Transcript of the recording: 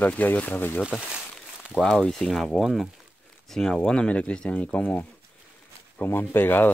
Aquí hay otra bellota. Guau, y sin abono. Sin abono, mire, Cristian, y cómo han pegado.